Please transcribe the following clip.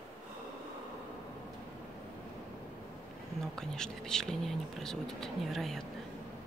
Но, конечно, впечатление они производят невероятное.